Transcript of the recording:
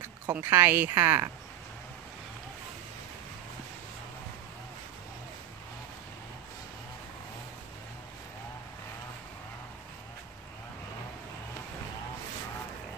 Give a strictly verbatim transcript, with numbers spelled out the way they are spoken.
ของไทยค่ะ